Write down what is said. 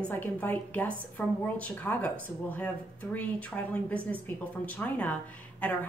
Like invite guests from WorldChicago. So we'll have 3 traveling business people from China at our